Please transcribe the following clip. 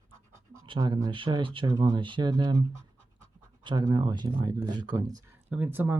Czarne 6, czerwone 7, czarne 8, a i tu już koniec. No więc co mamy?